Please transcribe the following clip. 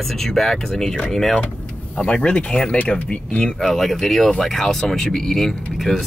Message you back because I need your email. I really can't make a video of like how someone should be eating because